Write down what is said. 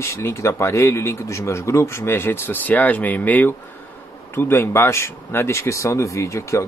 Link do aparelho, link dos meus grupos, minhas redes sociais, meu e-mail, tudo aí embaixo na descrição do vídeo. Aqui, ó,